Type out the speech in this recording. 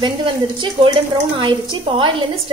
வெந்து வந்துருச்சு, golden brown ஆயிருச்சு. இப்போ ஆயிலேருந்து